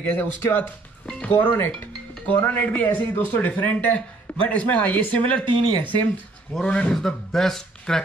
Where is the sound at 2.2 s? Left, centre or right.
Left.